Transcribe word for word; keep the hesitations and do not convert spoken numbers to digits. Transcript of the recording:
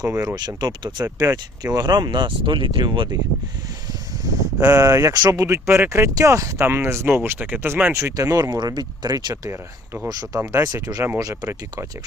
Розчин. Тобто це п'ять кілограмів на сто літрів води. Е, якщо будуть перекриття, там не знову ж таки, то зменшуйте норму, робіть три-чотири, того що там десять вже може припікати.